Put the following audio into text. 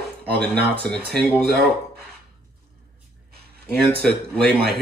all the knots and the tangles out, and to lay my